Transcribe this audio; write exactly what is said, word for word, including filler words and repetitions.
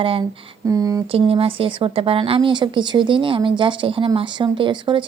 পারেন, চিংড়ি মাছ ইউজ করতে পারেন। আমি এসব কিছুই দিইনি, আমি জাস্ট এখানে মাশরুমটা ইউজ করেছি।